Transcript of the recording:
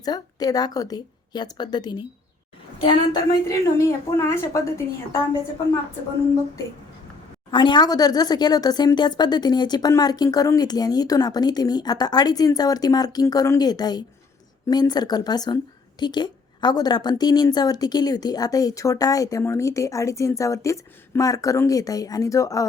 ते दाखवते याच पद्धतीने. त्यानंतर मैत्रिणी, मी पुन्हा अशा पद्धतीने ह्या तांब्याचं पण मापचं बनवून बघते आणि अगोदर जसं केलं होतं सेम त्याच पद्धतीने याची पण मार्किंग करून घेतली. आणि इथून आपण इथे मी आता 2.5 इंचावरती मार्किंग करून घेत आहे मेन सर्कलपासून. ठीक आहे, अगोदर आपण 3 इंचावरती केली होती, आता हे छोटा आहे त्यामुळे मी इथे 2.5 इंचावरतीच मार्क करून घेत आहे. आणि जो